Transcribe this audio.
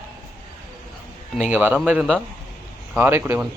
நீங்கள் வர மாதிரி இருந்தால் காரைக்குடி.